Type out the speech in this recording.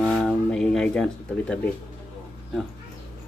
Maingay dyan sa tabi-tabi. No?